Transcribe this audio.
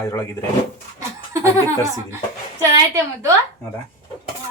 ಇದ್ರೊಳಗಿದ್ರೆ ಅದಕ್ಕೆ ತರಿಸಿದ್ದೀನಿ. ಚೆನ್ನಾಗೈತೆ ಮುದ್ದು. ಹೌದಾ?